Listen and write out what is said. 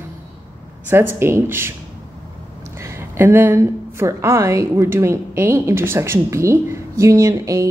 So that's H. And then for I, we're doing A intersection B, union A